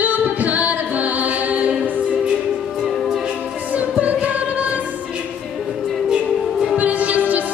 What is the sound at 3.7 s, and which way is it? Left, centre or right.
Music, right.